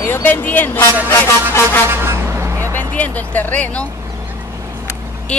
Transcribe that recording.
Ellos vendiendo el terreno. Y